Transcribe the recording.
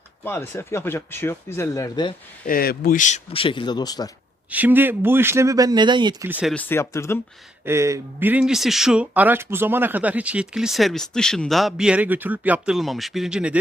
Maalesef yapacak bir şey yok. Dizellerde bu iş bu şekilde dostlar. Şimdi bu işlemi ben neden yetkili serviste yaptırdım? Birincisi şu, araç bu zamana kadar hiç yetkili servis dışında bir yere götürülüp yaptırılmamış. Birinci nedeni.